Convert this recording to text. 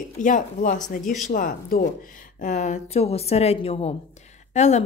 Я, власне, дійшла до цього середнього елементу.